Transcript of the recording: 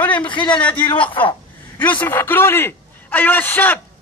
من خلال هذه الوقفة. يوسف الكروني أيها الشاب.